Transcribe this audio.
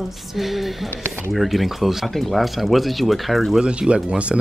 We're really, really close. We are getting close. I think last time, wasn't you with Kyrie? Wasn't you like once in